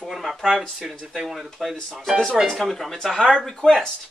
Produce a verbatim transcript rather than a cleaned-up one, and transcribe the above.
For one of my private students if they wanted to play this song. So this is where it's coming from. It's a hired request.